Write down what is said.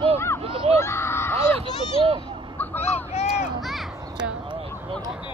Ball. Get the ball. Aya, get the ball. Good job. All right, focus.